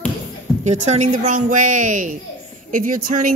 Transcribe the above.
You're turning the wrong way. If you're turning